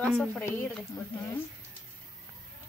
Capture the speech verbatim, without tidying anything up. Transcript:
Va a sofreír después de eso.